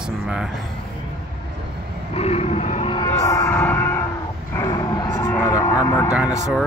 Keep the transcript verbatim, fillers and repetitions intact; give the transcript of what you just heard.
Some, uh, this is one of the armored dinosaurs.